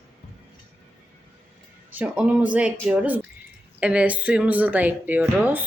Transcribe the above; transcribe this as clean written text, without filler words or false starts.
Şimdi unumuzu ekliyoruz. Evet, suyumuzu da ekliyoruz.